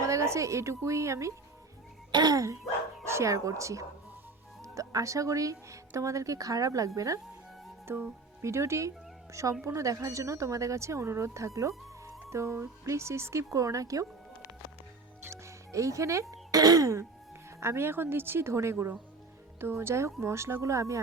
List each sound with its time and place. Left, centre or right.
0.0 s a woman's voice: right
2.1 s music: right
3.0 s a woman's voice: right
7.9 s speech: right
8.4 s speech: right
15.3 s music: right
16.6 s music: right
17.6 s speech: right